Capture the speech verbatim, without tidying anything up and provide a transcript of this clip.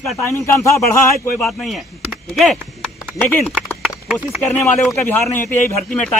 का टाइमिंग कम था, बढ़ा है, कोई बात नहीं है, ठीक है। लेकिन कोशिश करने वाले को कभी हार नहीं होती। यही भर्ती में।